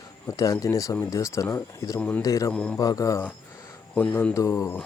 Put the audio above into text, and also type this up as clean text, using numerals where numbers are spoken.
ಮತ್ತು ಆಂಜನೇಯ ಸ್ವಾಮಿ ದೇವಸ್ಥಾನ. ಇದ್ರ ಮುಂದೆ ಇರೋ ಮುಂಭಾಗ ಒಂದೊಂದು.